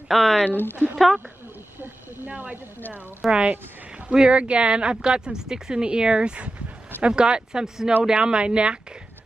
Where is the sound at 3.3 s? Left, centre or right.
Right.